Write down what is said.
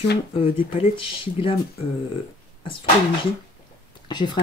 Des palettes Sheglam Astrologie. J'ai ferai